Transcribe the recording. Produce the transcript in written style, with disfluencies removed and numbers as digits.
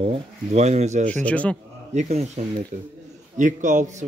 Двойной. Shuncha so'm? 2000 so'm metr. 2 6'si.